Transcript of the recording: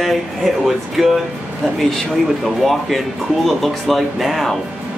It was good. Let me show you what the walk-in cooler looks like now.